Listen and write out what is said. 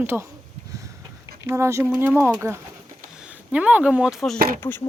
To. Na razie mu nie mogę. Nie mogę mu otworzyć, żeby pójść mu.